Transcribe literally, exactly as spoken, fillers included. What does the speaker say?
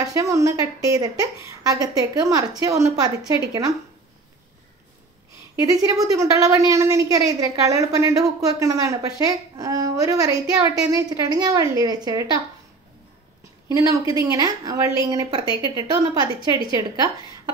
വശം ഒന്ന് കട്ട് ചെയ്തിട്ട് അകത്തേക്ക് മറിച്ച് ഒന്ന് പതിച്ചടിക്കണം. ഇത് ഇച്ചിരി ബുദ്ധിമുട്ടുള്ള പണിയാണെന്ന് എനിക്കറിയാം. ഇതിനേക്കാൾ എളുപ്പം രണ്ട് ഹുക്ക് വെക്കണതാണ്. പക്ഷേ ഒരു വെറൈറ്റി ആവട്ടെ എന്ന് വെച്ചിട്ടാണ് ഞാൻ വള്ളി വെച്ചത് കേട്ടോ. ഇനി നമുക്കിതിങ്ങനെ വള്ളി ഇങ്ങനെ ഇപ്പുറത്തേക്ക് ഇട്ടിട്ട് ഒന്ന് പതിച്ചടിച്ചെടുക്കാം.